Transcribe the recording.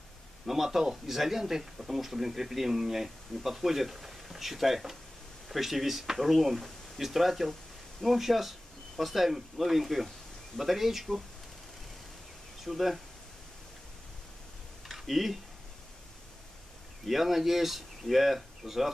Намотал изолентой, потому что, блин, крепление у меня не подходит. Считай, почти весь рулон истратил. Ну, сейчас поставим новенькую батареечку сюда. И я надеюсь, я завтра.